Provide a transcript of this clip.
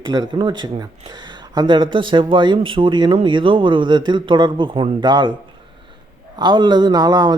இருக்குன்னு வச்சுக்கோங்க. அந்த இடத்த செவ்வாயும் சூரியனும் ஏதோ ஒரு விதத்தில் தொடர்பு கொண்டால், அல்லது நாலாம்.